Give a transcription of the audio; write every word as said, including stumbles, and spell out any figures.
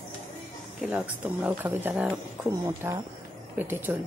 Kellogg's তোমরাও খাবে যারা খুব মোটা, পেটে চর্বি।